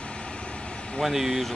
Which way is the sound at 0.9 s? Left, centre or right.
Centre.